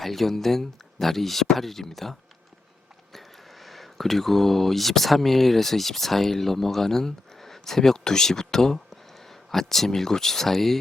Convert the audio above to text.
발견된 날이 28일입니다. 그리고 23일에서 24일 넘어가는 새벽 2시부터 아침 7시 사이.